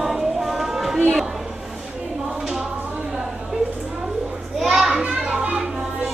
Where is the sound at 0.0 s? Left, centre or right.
Centre.